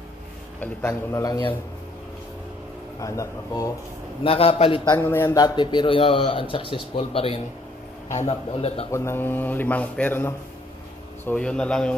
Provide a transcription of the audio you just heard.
Palitan ko na lang yan. Hanap ako. Nakapalitan ko na yan dati pero unsuccessful pa rin. Hanap ulit ako ng limang pair, no? So yun na lang yung